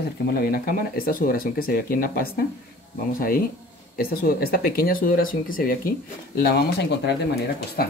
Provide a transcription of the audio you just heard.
Acerquémosla bien a cámara. Esta sudoración que se ve aquí en la pasta, vamos ahí. Esta pequeña sudoración que se ve aquí, la vamos a encontrar de manera constante.